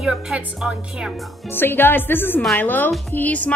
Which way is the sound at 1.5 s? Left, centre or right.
Left.